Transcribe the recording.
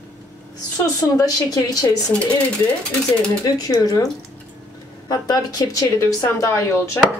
Sosum da şeker içerisinde eridi. Üzerine döküyorum. Hatta bir kepçeyle döksem daha iyi olacak.